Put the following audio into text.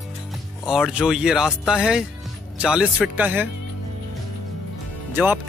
और जो ये रास्ता है 40 फीट का है। जब आप